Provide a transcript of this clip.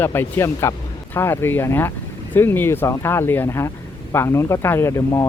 อไปเชื่อมกับท่าเรือนะฮะซึ่งมีอยู่2ท่าเรือนะฮะฝั่งนู้นก็ท่าเรือเดอะมอล